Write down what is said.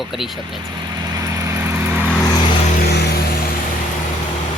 કરી શકે છે.